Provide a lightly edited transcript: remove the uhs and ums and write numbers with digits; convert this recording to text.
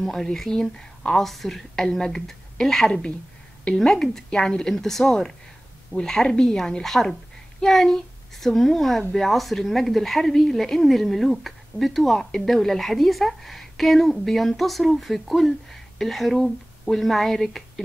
المؤرخين عصر المجد الحربي. المجد يعني الانتصار، والحربي يعني الحرب، يعني سموها بعصر المجد الحربي لأن الملوك بتوع الدولة الحديثة كانوا بينتصروا في كل الحروب والمعارك.